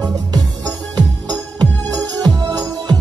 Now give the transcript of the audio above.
(no speech)